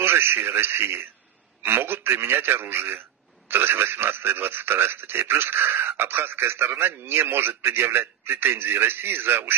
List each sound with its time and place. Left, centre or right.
0.0 s a man's voice: right